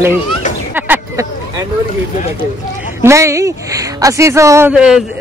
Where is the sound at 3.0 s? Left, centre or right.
Centre.